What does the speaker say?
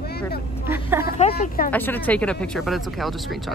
Perfect. Perfect. I should have taken a picture, but it's okay. I'll just screenshot.